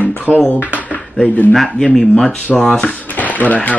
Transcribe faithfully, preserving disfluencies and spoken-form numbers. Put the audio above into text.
Cold. They did not give me much sauce, but I have